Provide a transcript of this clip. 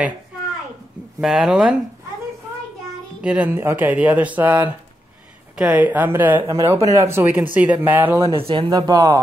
Madeline. Other side, Daddy. Get in. Okay, the other side. Okay, I'm gonna open it up so we can see that Madeline is in the box.